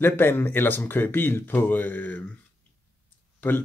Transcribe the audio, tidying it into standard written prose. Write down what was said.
Letbanen, eller som kører i bil på